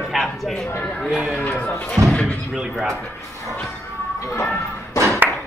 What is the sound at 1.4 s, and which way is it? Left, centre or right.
Speech, left.